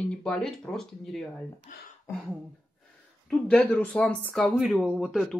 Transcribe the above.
Не болеть просто нереально. Тут дядя Руслан сковыривал вот эту.